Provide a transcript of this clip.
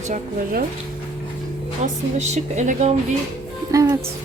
Bacakları. Aslında şık, elegan bir Evet.